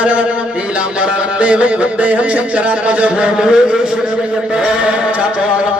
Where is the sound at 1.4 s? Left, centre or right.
Right.